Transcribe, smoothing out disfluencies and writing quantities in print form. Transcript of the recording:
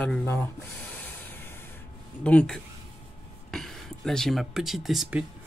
Là. Donc, là j'ai ma petite SP.